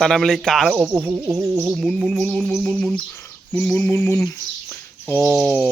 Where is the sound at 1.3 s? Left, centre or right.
Right.